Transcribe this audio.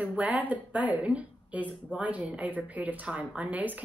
Where the bone is widening over a period of time, our nose can